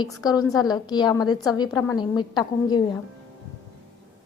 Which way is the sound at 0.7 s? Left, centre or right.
Centre.